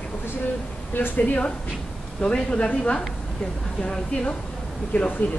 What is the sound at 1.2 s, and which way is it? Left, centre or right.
A woman's voice, left.